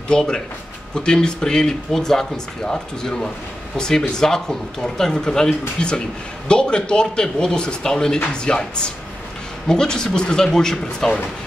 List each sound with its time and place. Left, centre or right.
0.1 s speech: centre